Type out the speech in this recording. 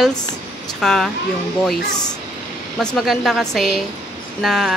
Girls, tsaka yung boys. Mas maganda kasi na.